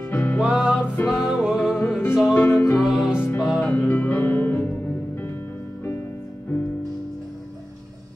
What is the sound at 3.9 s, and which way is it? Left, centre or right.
Music, centre.